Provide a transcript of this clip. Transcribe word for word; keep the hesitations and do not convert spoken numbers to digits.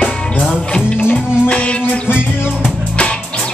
Darling, you make me feel.